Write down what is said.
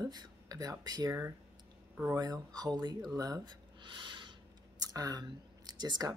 About pure, royal, holy love. Just got